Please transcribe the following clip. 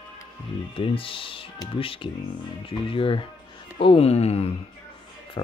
Lyubushkin Jr. Boom!